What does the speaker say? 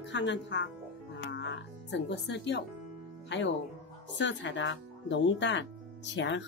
看看它整个色调，还有色彩的浓淡、浅。